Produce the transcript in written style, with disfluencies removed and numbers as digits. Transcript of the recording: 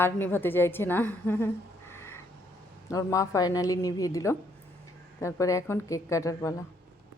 আর নিভাতে চাইছে না, ওর মা ফাইনালি নিভিয়ে দিল। তারপরে এখন কেক কাটার পালা।